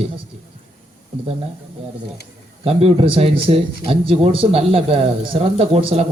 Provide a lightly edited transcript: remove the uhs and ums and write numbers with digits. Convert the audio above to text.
Computer science 5 கோர்ஸும் நல்ல சிறந்த course எல்லாம்.